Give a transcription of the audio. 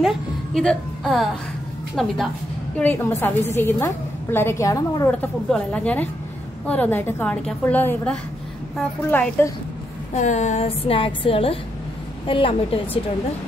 പിന്നെ ഇത് നമിത, ഇവിടെ നമ്മൾ സർവീസ് ചെയ്യുന്ന പിള്ളേരൊക്കെയാണ്. നമ്മുടെ ഇവിടുത്തെ ഫുഡുകളെല്ലാം ഞാൻ ഓരോന്നായിട്ട് കാണിക്കാം. ഫുള്ള് ഇവിടെ ഫുള്ളായിട്ട് സ്നാക്സുകൾ എല്ലാം ഇട്ട് വെച്ചിട്ടുണ്ട്.